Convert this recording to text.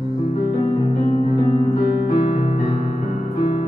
(no speech)